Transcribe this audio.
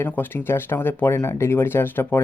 Costing চার্জটা আমাদের পড়ে না, ডেলিভারি চার্জটা পড়ে।